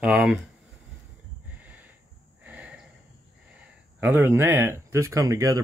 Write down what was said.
Other than that, this come together